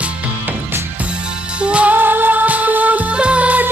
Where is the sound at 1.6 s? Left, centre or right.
Right.